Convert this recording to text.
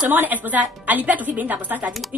Seulement on est exposé à l'hypertrophie bénigne de la prostate, c'est-à-dire